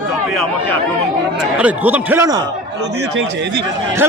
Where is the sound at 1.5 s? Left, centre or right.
Centre.